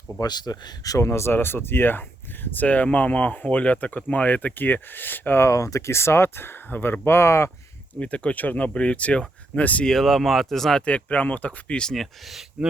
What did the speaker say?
Побачите, що у нас зараз от є. Це мама Оля так от має такий сад, верба і такий чорнобривців насіяла мати. Знаєте, як прямо так в пісні. Ну.